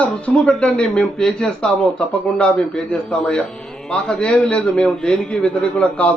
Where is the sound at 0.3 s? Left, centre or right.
Centre.